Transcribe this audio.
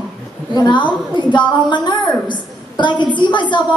You know? He got on my nerves. But I could see myself.